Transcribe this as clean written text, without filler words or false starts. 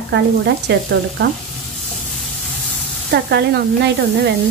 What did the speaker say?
തക്കാളി കൂടെ ചേർത്ത് കൊടുക്കാം. തക്കാളി നന്നായിട്ടൊന്ന് വെന്ത്.